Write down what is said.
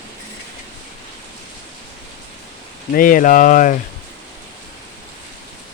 นี่เลย